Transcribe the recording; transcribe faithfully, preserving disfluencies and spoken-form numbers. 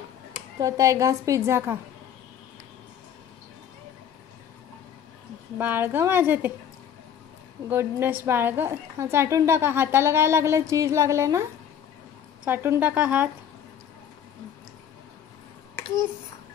तू आता एक घास पिझ्झा खा. बाळ ग माझे ते, गुडनेस बाळ ग. हा, चाटून टाका. हाताला काय लागलं? चीज लागलंय ना, चाटून टाका हात.